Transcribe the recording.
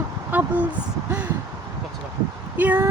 Apples. Lots of apples. Yeah.